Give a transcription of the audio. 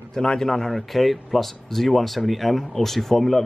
The 9900K plus Z170M OC formula.